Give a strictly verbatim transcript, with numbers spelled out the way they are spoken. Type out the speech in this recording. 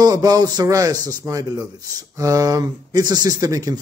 About psoriasis, my beloveds. Um, it's a systemic inflammation.